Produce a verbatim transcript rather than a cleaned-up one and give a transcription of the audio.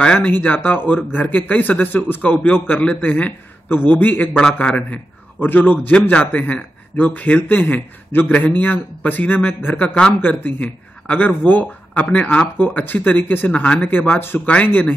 नहीं जाता और घर के कई सदस्य उसका उपयोग कर लेते हैं, तो वो भी एक बड़ा कारण है। और जो लोग जिम जाते हैं, जो खेलते हैं, जो गृहिणियां पसीने में घर का काम करती हैं, अगर वो अपने आप को अच्छी तरीके से नहाने के बाद सुखाएंगे नहीं।